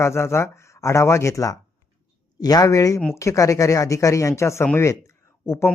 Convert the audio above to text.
कामकाजाचा आढावा घेतला. यावेळी मुख्य कार्यकारी अधिकारी यांच्या समवेत उप.